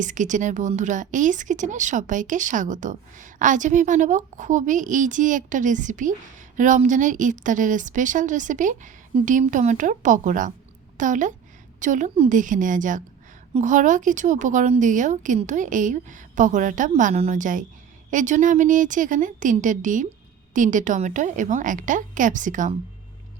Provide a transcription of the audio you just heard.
কিচেনের বন্ধুরা, এই কিচেনের সবাইকে স্বাগত। আজ আমি বানাবো খুবই ইজি একটা রেসিপি, রমজানের ইফতারের স্পেশাল রেসিপি ডিম টমেটোর পকোড়া। তাহলে চলুন দেখে নেওয়া যাক। ঘরোয়া কিছু উপকরণ দিয়েও কিন্তু এই পকোড়াটা বানানো যায়। এর জন্য আমি নিয়েছি এখানে 3টে ডিম, 3টে টমেটো এবং একটা ক্যাপসিকাম।